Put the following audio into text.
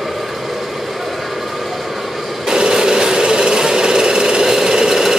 (no speech)